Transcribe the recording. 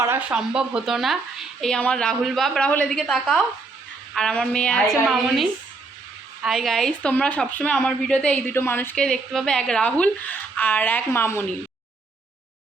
করা সম্ভব হতো না। এই আমার রাহুল বাপ, রাহুল এদিকে তাকাও। আর আমার মেয়ে আছে মামনি। হাই গাইস, তোমরা সবসময় আমার ভিডিওতে এই দুটো মানুষকে দেখতে পাবে, এক রাহুল আর এক মামনি।